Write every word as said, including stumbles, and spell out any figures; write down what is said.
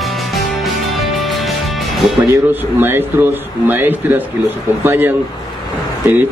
Compañeros maestros, maestras que nos acompañan en